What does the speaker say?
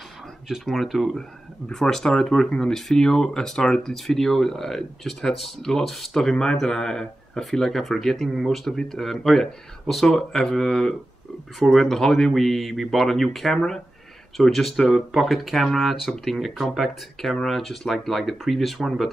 Just wanted to, before I started working on this video, I just had a lot of stuff in mind, and I feel like I'm forgetting most of it. Oh yeah, also before we went on holiday, we bought a new camera. So just a pocket camera, something, a compact camera, just like the previous one, but